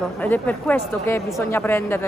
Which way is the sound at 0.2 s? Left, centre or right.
Centre.